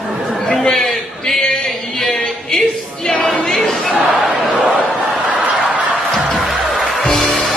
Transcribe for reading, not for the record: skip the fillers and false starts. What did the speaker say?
Nur der hier ist ja nicht.